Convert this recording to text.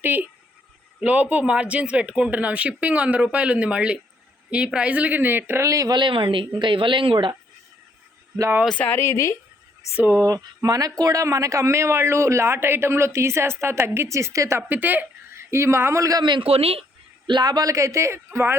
లోపు మార్జిన్స్ పెట్టుకుంటున్నాం. షిప్పింగ్ 100 రూపాయలు ఉంది మళ్ళీ. ఈ ప్రైజులకి లిటరల్లీ ఇవ్వలేమండి, ఇంకా ఇవ్వలేం కూడా. శారీ ఇది. సో మనకు కూడా మనకు అమ్మేవాళ్ళు లాట్ ఐటెంలో తీసేస్తా తగ్గించి ఇస్తే తప్పితే, ఈ మామూలుగా మేము కొని లాభాలకైతే వాళ్ళ.